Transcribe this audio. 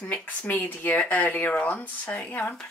Mixed media earlier on, so yeah, I'm